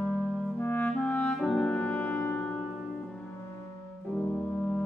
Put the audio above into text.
(no speech)